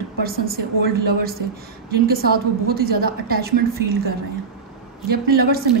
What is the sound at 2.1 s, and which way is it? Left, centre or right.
A woman's voice, right.